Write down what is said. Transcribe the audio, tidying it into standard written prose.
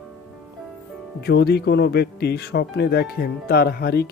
যদি কোনো ব্যক্তি স্বপ্নে দেখেন তার।